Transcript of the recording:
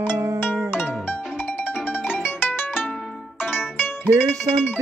Here's some.